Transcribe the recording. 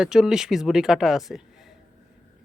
40 piece body কাটা আছে।